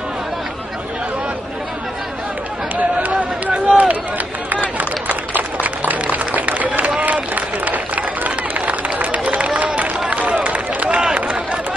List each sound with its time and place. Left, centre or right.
3.0 s run: right
5.3 s a sound: right
10.0 s run: right